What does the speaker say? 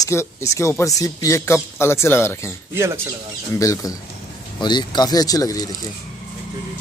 इसके ऊपर सिर्फ ये कप अलग से लगा रखे हैं, ये अलग से लगा रखा है। बिल्कुल। और ये काफ़ी अच्छी लग रही है देखिए।